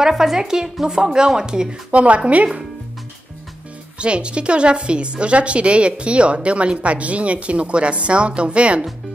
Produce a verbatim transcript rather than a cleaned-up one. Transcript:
Bora fazer aqui, no fogão aqui. Vamos lá comigo? Gente, o que que eu já fiz? Eu já tirei aqui, ó, dei uma limpadinha aqui no coração, tão vendo?